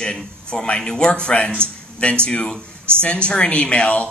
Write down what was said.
For my new work friend than to send her an email.